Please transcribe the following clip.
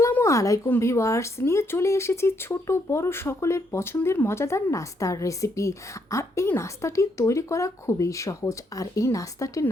আসসালামু আলাইকুম ভিউয়ার্স, নিয়ে চলে এসেছি ছোট বড় সকলের পছন্দের মজাদার নাস্তার রেসিপি। আর এই নাস্তাটি তৈরি করা খুবই সহজ। আর এই নাস্তাটির